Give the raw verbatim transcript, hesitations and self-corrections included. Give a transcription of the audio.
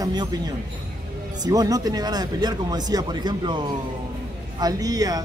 Es mi opinión. Si vos no tenés ganas de pelear, como decía, por ejemplo, Alía.